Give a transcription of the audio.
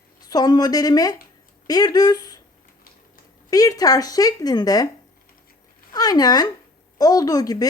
Son modelimi bir düz, bir ters şeklinde aynen olduğu gibi.